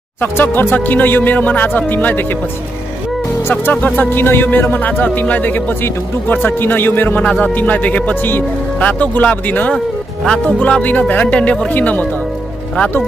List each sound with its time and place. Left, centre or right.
0.2 s speech: left
3.8 s speech: left
7.2 s speech: centre; by 8.8 s left
8.8 s speech: left
10.2 s speech: centre
10.8 s speech: left
11.7 s speech: left